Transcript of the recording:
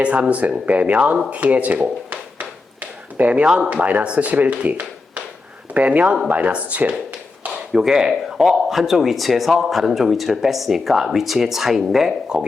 3승 빼면 t의 제곱 빼면 마이너스 11t 빼면 마이너스 7. 요게 한쪽 위치에서 다른 쪽 위치를 뺐으니까 위치의 차이인데 거기.